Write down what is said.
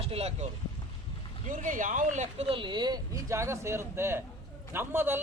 ಇಲಾಖೆಯವರು. ಇವ್ರಿಗೆ ಯಾವ ಲೆಕ್ಕದಲ್ಲಿ ಈ ಜಾಗ ಸೇರುತ್ತೆ? ನಮ್ಮದಲ್ಲ.